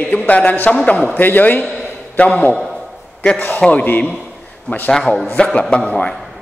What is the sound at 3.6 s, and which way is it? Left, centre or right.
Speech, centre.